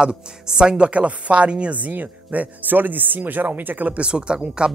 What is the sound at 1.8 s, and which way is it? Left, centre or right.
Speech, right.